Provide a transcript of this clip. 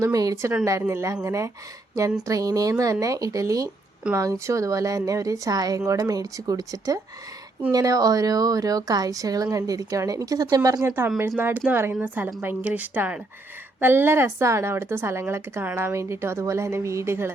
മേടിച്ചിട്ടുണ്ടായിരുന്നില്ല. അങ്ങനെ ഞാൻ ട്രെയിനിൽ നിന്ന് തന്നെ ഇഡലി വാങ്ങിച്ചു. അതുപോലെ തന്നെ ഒരു ചായയും കൂടെ മേടിച്ച് കുടിച്ചിട്ട് ഇങ്ങനെ ഓരോ ഓരോ കാഴ്ചകളും കണ്ടിരിക്കുകയാണ്. എനിക്ക് സത്യം പറഞ്ഞാൽ തമിഴ്നാട് എന്ന് പറയുന്ന സ്ഥലം ഭയങ്കര ഇഷ്ടമാണ്. നല്ല രസമാണ് അവിടുത്തെ സ്ഥലങ്ങളൊക്കെ കാണാൻ വേണ്ടിയിട്ടും അതുപോലെ തന്നെ വീടുകൾ.